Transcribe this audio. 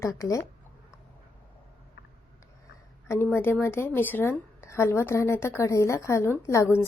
टाकले आणि मध्ये मध्ये मिश्रण हलवत राहण्यात कढईला खालून लागून.